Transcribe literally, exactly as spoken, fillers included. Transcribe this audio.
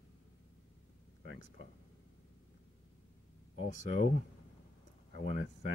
Thanks, Pop. Also, I want to thank